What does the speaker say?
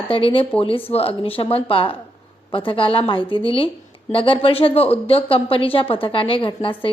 तातडीने पोलीस व अग्निशमन पथकाला माहिती दिली. नगरपरिषद व उद्योग कंपनीच्या पथकाने घटनास्थळी.